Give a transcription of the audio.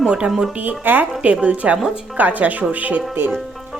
মোটামুটি 1 টেবিল চামচ কাঁচা সর্ষের তেল।